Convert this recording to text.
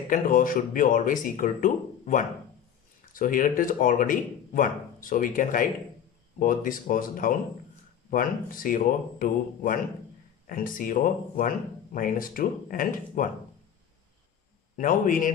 Second row should be always equal to 1. So here it is already 1. So we can write both these rows down, 1, 0, 2, 1 and 0, 1, -2 and 1. Now we need